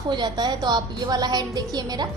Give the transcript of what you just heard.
हो जाता है। तो आप ये वाला हैंड देखिए मेरा।